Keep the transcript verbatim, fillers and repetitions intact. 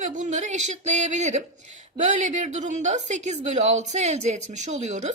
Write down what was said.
Ve bunları eşitleyebilirim. Böyle bir durumda sekiz bölü altı elde etmiş oluyoruz.